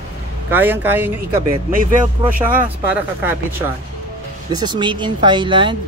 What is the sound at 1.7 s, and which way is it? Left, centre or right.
Speech, right.